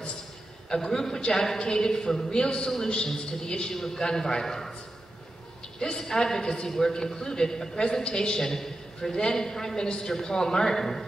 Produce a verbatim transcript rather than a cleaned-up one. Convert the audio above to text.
A group which advocated for real solutions to the issue of gun violence. This advocacy work included a presentation for then Prime Minister Paul Martin.